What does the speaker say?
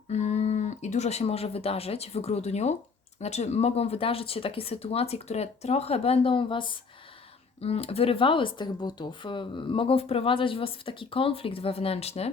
I dużo się może wydarzyć w grudniu. Znaczy, mogą wydarzyć się takie sytuacje, które trochę będą Was wyrywały z tych butów, mogą wprowadzać Was w taki konflikt wewnętrzny.